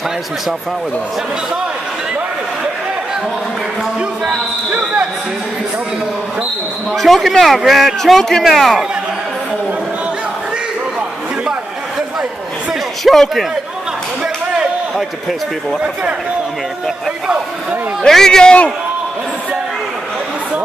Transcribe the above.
Tires himself out with this. Choke him out, Grant. Choke him out. Just choke him. I like to piss people off when I come here. There you go.